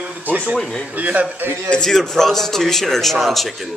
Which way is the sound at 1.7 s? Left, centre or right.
Centre.